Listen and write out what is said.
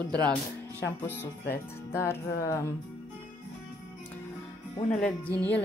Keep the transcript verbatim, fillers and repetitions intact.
Drag și am pus suflet, dar uh, unele din ele.